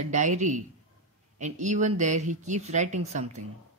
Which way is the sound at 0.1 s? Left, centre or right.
Centre.